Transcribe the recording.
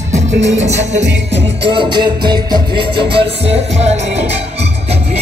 अपनी छतरी तुमको दे दे कभी जो बरसे पानी।